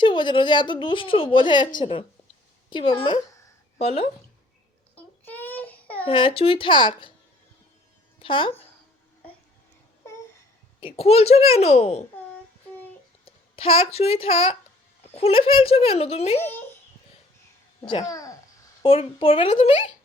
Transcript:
বোঝে না যে এত দুষ্টু, বোঝা যাচ্ছে না। কি মাম্মা বলো? হ্যাঁ চুই থাক থাক, খুলছো কেন? থাক চুই থাক, খুলে ফেলছো কেন তুমি? যা, পড়বে না তুমি?